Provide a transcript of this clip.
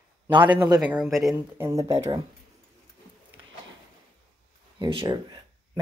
Not in the living room, but in the bedroom. Here's your